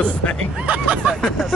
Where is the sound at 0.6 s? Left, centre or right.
Right.